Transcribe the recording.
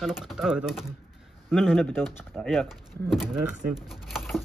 كانوا قطعوه، donc من هنا بداو التقطاع ياك. هنا خصني.